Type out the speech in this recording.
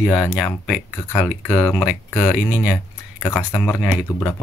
Dia nyampe ke kali ke mereka, ke ininya, ke customernya gitu, berapa.